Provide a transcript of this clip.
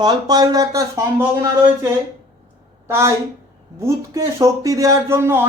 স্বল্পায়ুর একটা সম্ভাবনা রয়েছে। তাই বুধকে শক্তি দেওয়ার জন্য।